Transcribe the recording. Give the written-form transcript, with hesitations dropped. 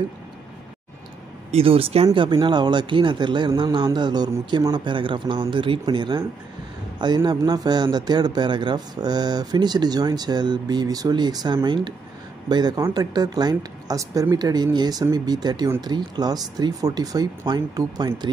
இது ஒரு ஸ்கேன் காப்பினால் அவ்வளோ க்ளீனாக தெரில. இருந்தாலும் நான் வந்து அதில் ஒரு முக்கியமான பேராகிராஃப் நான் வந்து ரீட் பண்ணிடுறேன். அது என்ன அப்படின்னா, அந்த third paragraph, finished joint shall be visually examined by the contractor client as permitted in ASME B31.3 clause 345.2.3.